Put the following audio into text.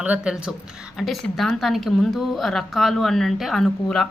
తెలుసు. అంటే సిద్ధాంతానికి ముందు రకాలు అని అంటే అనుకూల.